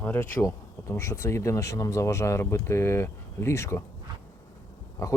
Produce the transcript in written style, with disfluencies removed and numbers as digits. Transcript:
Гарячо, тому що це єдине, що нам заважає робити ліжко. А.